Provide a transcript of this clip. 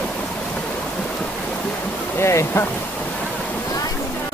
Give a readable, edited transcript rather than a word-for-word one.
Yeah.